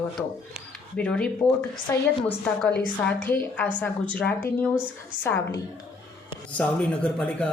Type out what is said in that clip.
હતો. Bureau report, Syed Mushtaq Ali સાથે આશા Gujarati news, Savli. Savli નગરપાલિકા.